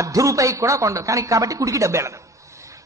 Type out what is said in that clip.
అర్ధ రూపాయికి కూడా కొండ కానీ, కాబట్టి గుడికి డబ్బు వెళ్ళదు.